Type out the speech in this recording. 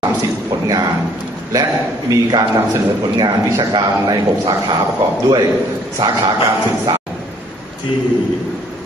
30 ผลงาน และมีการนำเสนอผลงานวิชาการใน 6 สาขาประกอบด้วย สาขาการศึกษา ที่